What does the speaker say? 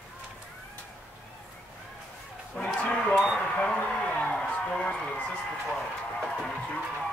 22 off the penalty and scores with an assist to 12. 22.